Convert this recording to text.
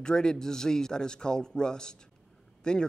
Dreaded disease that is called rust. Then your